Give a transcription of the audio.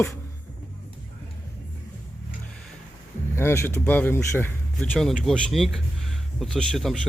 Ja się tu bawię, muszę wyciągnąć głośnik, bo coś się tam.